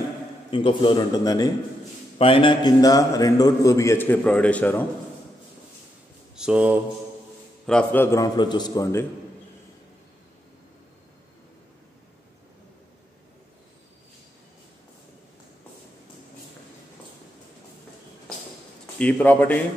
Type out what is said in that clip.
ఇంకో ఫ్లోర్ ఉంటుందని. పైన కింద రెండు 2 BHK provide చేశారు. సో రఫ్గా గ్రౌండ్ ఫ్లోర్ చూసుకోండి. ఈ ప్రాపర్టీ.